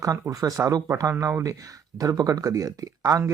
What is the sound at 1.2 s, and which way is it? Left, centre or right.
Speech, right.